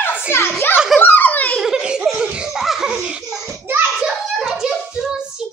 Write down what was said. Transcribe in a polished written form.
Я голый! Дайте мне надеть трусики.